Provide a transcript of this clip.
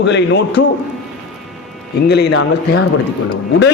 நோற்று எங்களை நாங்கள் தயார்படுத்திக் கொள்வோம். உடல்.